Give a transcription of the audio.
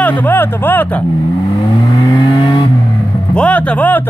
Volta, volta, volta! Volta, volta!